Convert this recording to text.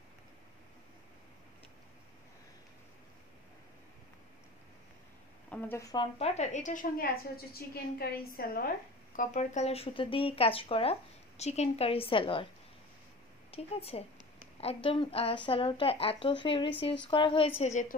আমাদের front part. আর এটার সঙ্গে আছে হচ্ছে chicken curry salwar, copper colour সুতো দিয়ে কাজ করা চিকেন কারি সালোয়ার, ঠিক আছে? একদম সালোয়ারটা এত ফেব্রিক্স ইউজ করা হয়েছে যে।